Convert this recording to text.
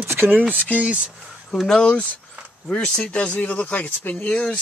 Canoes, skis, who knows? Rear seat doesn't even look like it's been used.